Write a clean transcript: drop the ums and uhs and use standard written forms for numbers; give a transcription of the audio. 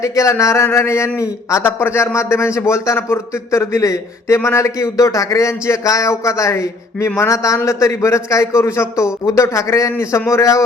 टीकेला नारायण राणे यांनी आता प्रचार माध्यमांशी बोलताना प्रत्युत्तर दिले. ते म्हणाले की उद्धव ठाकरे यांची काय अवकात आहे, मी मनात आणलं तरी बरंच काही करू शकतो. उद्धव ठाकरे यांनी समोर यावं.